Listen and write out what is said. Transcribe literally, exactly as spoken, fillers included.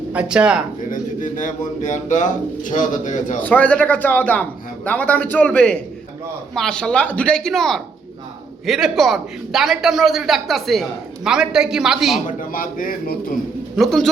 আচ্ছা। এটা যদি নেয় মন্ডিয়ানটা ছয় হাজার টাকা চাওয়া। ছয় হাজার টাকা চাওয়া দাম। হ্যাঁ ভাই। দামাদামি চলবে। নর। মাশাল্লাহ, দুটাই কি নর? না। হেরে কর, ডানেরটা নর যেটা ডাকতাছে, হ্যাঁ। মামেরটাই কি মাদি? আমারটা মাদি নতুন। নতুন।